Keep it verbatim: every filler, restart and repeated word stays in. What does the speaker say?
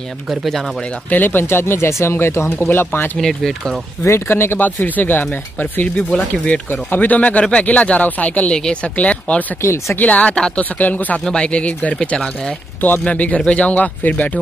है, अब घर पे जाना पड़ेगा। पहले पंचायत में जैसे हम गए तो हमको बोला पाँच मिनट वेट करो। वेट करने के बाद फिर से गया मैं, पर फिर भी बोला कि वेट करो। अभी तो मैं घर पे अकेला जा रहा हूँ साइकिल लेके। सकलैन और शकील, शकील आया था तो सकलैन को साथ में बाइक लेके घर पे चला गया है। तो अब मैं भी घर पे जाऊंगा, फिर बैठूंगा।